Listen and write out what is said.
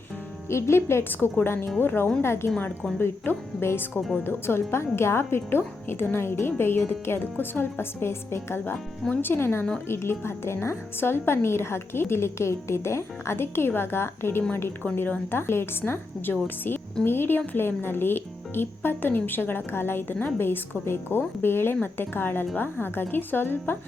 ಇಡ್ಲಿ ಪ್ಲೇಟ್ಸ್ಗೂ ಕೂಡ ನೀವು ರೌಂಡಾಗಿ ಮಾಡಿಕೊಂಡು ಇಟ್ಟು ಬೇಯಿಸ್ಕೋಬೋದು. ಸ್ವಲ್ಪ ಗ್ಯಾಪ್ ಇಟ್ಟು ಇದನ್ನು ಇಡಿ, ಬೇಯೋದಕ್ಕೆ ಅದಕ್ಕೂ ಸ್ವಲ್ಪ ಸ್ಪೇಸ್ ಬೇಕಲ್ವಾ. ಮುಂಚೆನೆ ನಾನು ಇಡ್ಲಿ ಪಾತ್ರೆನ ಸ್ವಲ್ಪ ನೀರು ಹಾಕಿ ಕುದಿಲಿಕ್ಕೆ ಇಟ್ಟಿದ್ದೆ. ಅದಕ್ಕೆ ಇವಾಗ ರೆಡಿ ಮಾಡಿ ಇಟ್ಕೊಂಡಿರುವಂಥ ಪ್ಲೇಟ್ಸ್ನ ಜೋಡಿಸಿ ಮೀಡಿಯಂ ಫ್ಲೇಮ್ನಲ್ಲಿ 20 ನಿಮಿಷಗಳ ಕಾಲ ಇದನ್ನು ಬೇಯಿಸ್ಕೋಬೇಕು. ಬೇಳೆ ಮತ್ತು ಕಾಳಲ್ವಾ, ಹಾಗಾಗಿ ಸ್ವಲ್ಪ.